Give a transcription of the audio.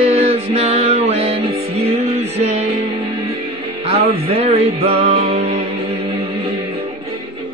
Is now infusing our very bones.